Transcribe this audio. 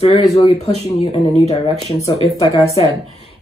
Spirit is really pushing you in a new direction. So if, like I said,